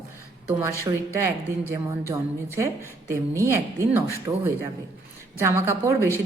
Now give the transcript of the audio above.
তোমার শরীরটা একদিন যেমন জন্মেছে তেমনি একদিন নষ্ট হয়ে যাবে। জামা কাপড় বেশি।